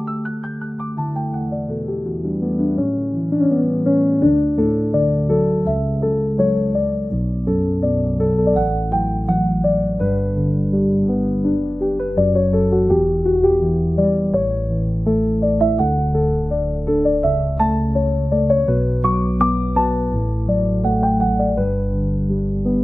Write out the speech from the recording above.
(no speech)